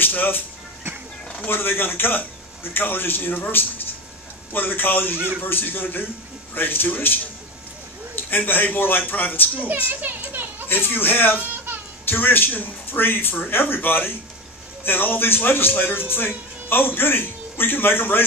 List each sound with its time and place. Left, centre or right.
0.0 s a man's voice: left
1.5 s a man's voice: left
8.3 s a man's voice: left
9.8 s a child's voice: right
10.7 s a man's voice: left